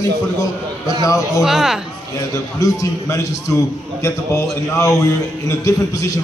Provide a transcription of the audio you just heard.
For the goal, but now, oh no, yeah, the blue team manages to get the ball, and now we're in a different position.